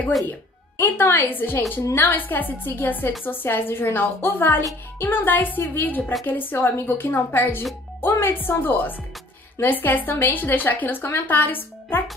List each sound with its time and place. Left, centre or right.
0.3 s a woman's voice: left